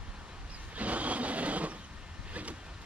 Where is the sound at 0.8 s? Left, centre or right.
Right.